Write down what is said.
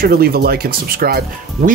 Sure to leave a like and subscribe. We